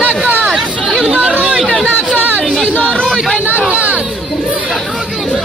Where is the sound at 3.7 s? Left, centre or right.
Right.